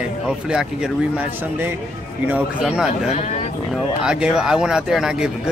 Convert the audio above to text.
Hopefully I can get a rematch someday, because I'm not done. You know, I went out there and I gave a good.